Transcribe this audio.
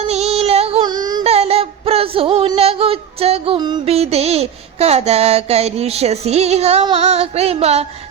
നീലകുണ്ടലപ്രസൂനഗുച്ഛഗുംഭിതേ കഥാ കരിഷ്യസീഹമാകൃപ.